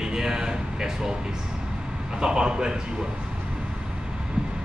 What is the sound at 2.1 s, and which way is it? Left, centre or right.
Speech, right.